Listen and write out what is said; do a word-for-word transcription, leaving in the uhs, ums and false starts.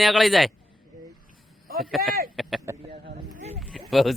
નીકળી જાય. બહુ.